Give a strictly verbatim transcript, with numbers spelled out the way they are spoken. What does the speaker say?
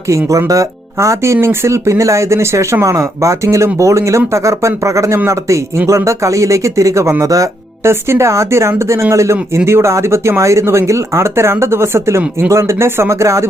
England. ആദ്യ ഇന്നിംഗ്സിൽ പിന്നിലായതിനു ശേഷമാണ് ബാറ്റിംഗിലും ബോളിംഗിലും തകർപ്പൻ പ്രകടനം നടത്തി ഇംഗ്ലണ്ട് കളിയിലേക്ക് തിരികെ വന്നത്. ടെസ്റ്റിന്റെ ആദ്യ രണ്ട് ദിനങ്ങളിലും ഇന്ത്യയുടെ ആധിപത്യമായിരുന്നുവെങ്കിൽ അടുത്ത രണ്ട് ദിവസത്തിലും ഇംഗ്ലണ്ടിന്റെ സമഗ്ര.